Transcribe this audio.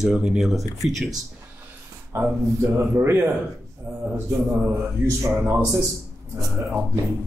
Early Neolithic features. And Maria has done a Usefire analysis on the